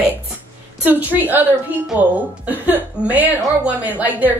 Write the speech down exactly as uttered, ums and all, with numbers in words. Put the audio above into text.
To treat other people, man or woman, like they're